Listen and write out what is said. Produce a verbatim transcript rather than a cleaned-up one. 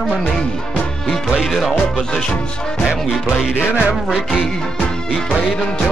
Harmony. We played in all positions and we played in every key. We played until